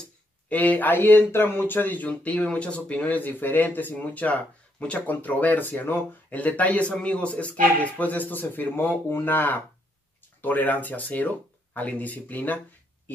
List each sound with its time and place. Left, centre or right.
0.5 s speech: left